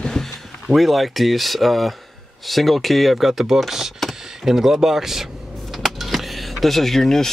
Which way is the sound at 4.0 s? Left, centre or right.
Centre.